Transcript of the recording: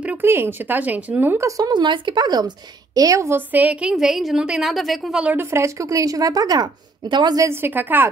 O cliente, tá, gente? Nunca somos nós que pagamos. Eu, você, quem vende, não tem nada a ver com o valor do frete que o cliente vai pagar. Então, às vezes fica caro.